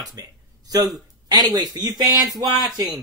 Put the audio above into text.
So, anyways, for you fans watching,